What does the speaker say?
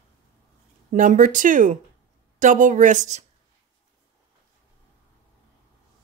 Number 2, double wrist.